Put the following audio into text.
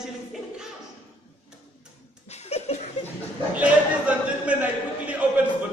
shillings in cash. Ladies and gentlemen, I quickly opened.